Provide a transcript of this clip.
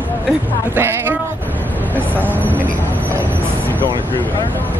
Okay. There's so many folks. Keep going and cruising.